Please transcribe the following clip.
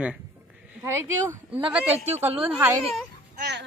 Thei tiu, la va tei tiu ka lun hai ni.